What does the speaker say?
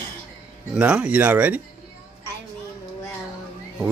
No, you're not ready? I mean, well.